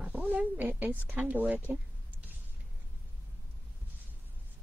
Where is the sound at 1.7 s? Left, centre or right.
Right.